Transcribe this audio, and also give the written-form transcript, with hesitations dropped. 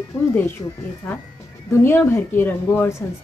कुछ देशों के साथ दुनिया भर के रंगों और।